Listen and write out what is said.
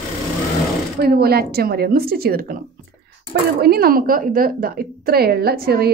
അപ്പോൾ ഇതുപോലെ അറ്റം വരെ ഒന്ന് സ്റ്റിച്ച് ചെയ്തെടുക്കണം. അപ്പോൾ ഇത് ഇനി നമുക്ക് ഇത് ഇത്രയുള്ള ചെറിയ